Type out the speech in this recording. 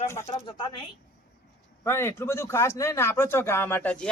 બાતરામ જતા નહીં. પણ એટલું બધું ખાસ નહીં ને, આપણે ચો ગાવા માટે જઈએ.